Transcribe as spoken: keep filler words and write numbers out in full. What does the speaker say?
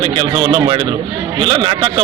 ಕೆಲಸವನ್ನ ಮಾಡಿದ್ರು. ಇವೆಲ್ಲ ನಾಟಕ.